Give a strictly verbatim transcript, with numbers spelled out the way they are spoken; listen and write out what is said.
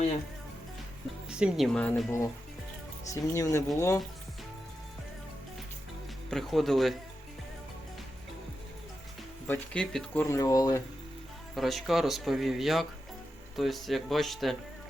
Сім днів мене не було. Сім днів не було. Приходили батьки, підкормлювали рачка, розповів як. Тобто, як бачите,